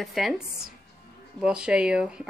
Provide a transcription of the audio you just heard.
The fence, we'll show you.